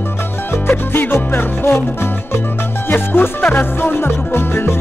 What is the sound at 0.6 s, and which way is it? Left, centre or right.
Music, left.